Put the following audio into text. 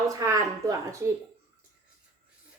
ถ่านตัวอาชีพ